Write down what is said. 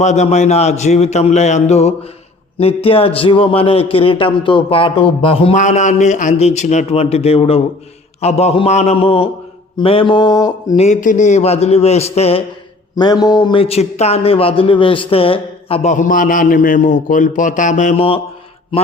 ఆశీర్వాదమైన జీవితంలో అందు నిత్య జీవమనే కిరీటంతో పాటు బహుమానాన్ని అందించినటువంటి దేవుడు. ఆ బహుమానము మేము నీతిని వదిలివేస్తే, మేము మీ చిత్తాన్ని వదిలివేస్తే ఆ బహుమానాన్ని మేము కోల్పోతామేమో.